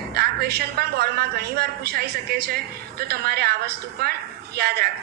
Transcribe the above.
તો આ ક્વેશ્ચન પણ બોર્ડમાં ઘણીવાર પૂછાઈ શકે છે, તો તમારે આ વસ્તુ પણ યાદ રાખવી.